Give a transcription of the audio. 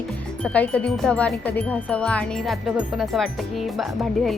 सकाळी कधी उठावं आणि कधी घासावं आणि रात्रभर पण असं वाटतं की भांडी राहिली.